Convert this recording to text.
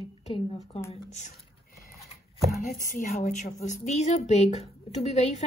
King of Coins. Now let's see how it shuffles. These are big. To be very frank,